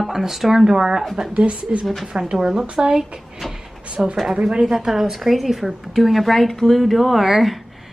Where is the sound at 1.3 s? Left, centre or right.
Right.